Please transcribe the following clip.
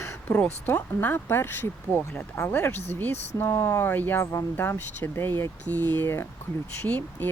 Просто на перший погляд, але ж, звісно, я вам дам ще деякі ключі.